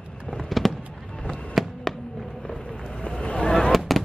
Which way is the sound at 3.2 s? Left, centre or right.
Left.